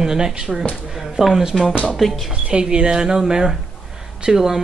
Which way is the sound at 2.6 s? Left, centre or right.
Right.